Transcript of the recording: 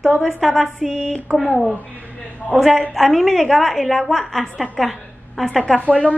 Todo estaba así como, o sea, a mí me llegaba el agua hasta acá. Hasta acá fue lo